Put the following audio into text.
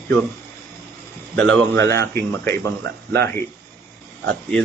Dalawang lalaking magkaibang lahi. At yun.